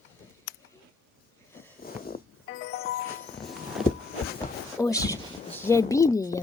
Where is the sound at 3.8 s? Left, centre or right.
Centre.